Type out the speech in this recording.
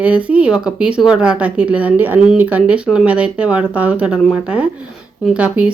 వేసి ఒక పీసు కూడా రావటానికి లేదండి. అన్ని కండిషన్ల మీద అయితే వాడు తాగుతాడనమాట. ఇంకా పీస్.